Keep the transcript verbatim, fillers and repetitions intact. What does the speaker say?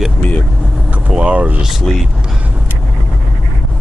Get me a couple hours of sleep.